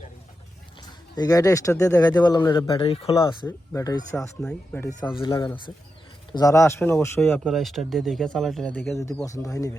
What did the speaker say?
এই গাড়িটা স্টার্ট দিয়ে দেখাইতে পারলাম না, এটা ব্যাটারি খোলা আছে, ব্যাটারি চার্জ নাই, ব্যাটারি চার্জ লাগানো আছে। তো যারা আসবেন অবশ্যই আপনারা স্টার্ট দিয়ে দেখে চালাটা দেখে যদি পছন্দ হয় নেবেন।